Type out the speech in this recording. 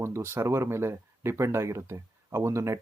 ಒಂದು ಸರ್ವರ್ ಮೇಲೆ ಡಿಪೆಂಡ್ ಆಗಿರುತ್ತೆ. ಆ ಒಂದು.